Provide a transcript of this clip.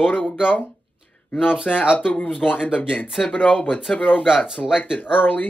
It would go. You know what I'm saying? I thought we was going to end up getting Thibodeaux, but Thibodeaux got selected early.